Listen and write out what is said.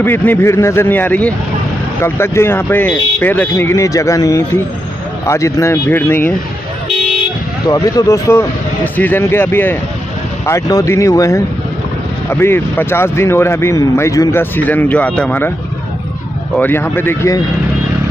भी इतनी भीड़ नज़र नहीं आ रही है। कल तक जो यहाँ पे पैर रखने के लिए जगह नहीं थी, आज इतना भीड़ नहीं है। तो अभी तो दोस्तों सीज़न के अभी 8-9 दिन ही हुए हैं, अभी 50 दिन और है अभी मई जून का सीज़न जो आता है हमारा। और यहाँ पे देखिए।